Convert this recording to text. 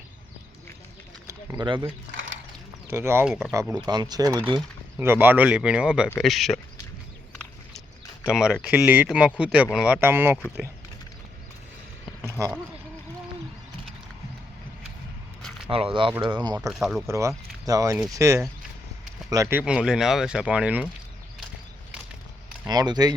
બરાબર. તો જો આવું કાંક આપણું કામ છે બધું. જો બારડોલી પીણી હો ભાઈ, સ્પેશિયલ. તમારે ખીલ્લી ઈંટમાં ખૂતે પણ વાટામાં ન ખૂતે. હા, હાલો, તો આપણે હવે મોટર ચાલુ કરવા જવાની છે. આપણા ટીપણું લઈને આવે છે પાણીનું. મોડું થઈ.